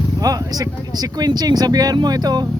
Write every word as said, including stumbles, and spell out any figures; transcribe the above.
Oh, si, si Queen Ching, sabihan mo ito.